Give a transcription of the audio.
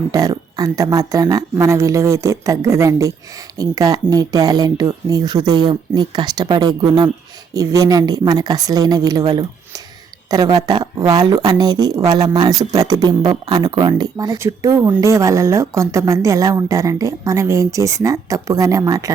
ఉంటారు. అంత మాత్రాన మన విలువైతే తగ్గదండి. ఇంకా నీ టాలెంట్, నీ హృదయం, నీ కష్టపడే గుణం ఇవేనండి మనకు అసలైన విలువలు. తర్వాత వాళ్ళు అనేది వాళ్ళ మనసు ప్రతిబింబం అనుకోండి. మన చుట్టూ ఉండే వాళ్ళలో కొంతమంది ఎలా ఉంటారంటే మనం ఏం చేసినా తప్పుగానే మాట్లాడతారు.